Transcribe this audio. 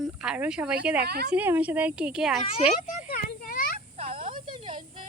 আরও সবাইকে দেখাচ্ছি আমার সাথে আর কে কে আছে।